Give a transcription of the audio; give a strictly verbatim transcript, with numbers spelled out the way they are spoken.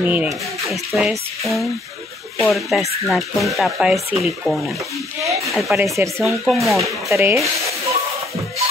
Miren, esto es un porta snack con tapa de silicona. Al parecer son como tres.